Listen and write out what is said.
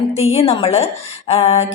തീ നമ്മൾ